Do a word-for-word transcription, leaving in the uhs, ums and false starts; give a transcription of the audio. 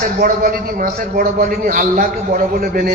বড় বলেনি, মাসের বড় বলেনি, আল্লাহকে বড় বলে মেনে।